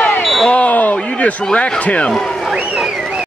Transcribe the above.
Oh, you just wrecked him.